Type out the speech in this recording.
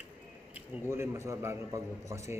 Ang gulay masarap lalo pag upo kasi.